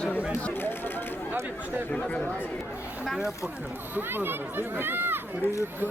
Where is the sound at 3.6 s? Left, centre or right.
Right.